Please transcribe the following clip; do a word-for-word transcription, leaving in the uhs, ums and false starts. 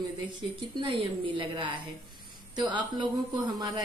में देखिए कितना यम्मी लग रहा है। तो आप लोगों को हमारा।